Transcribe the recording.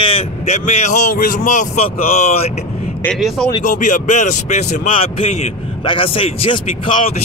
That man hungry as a motherfucker. It's only gonna be a better Spence, in my opinion. Like I say, just because the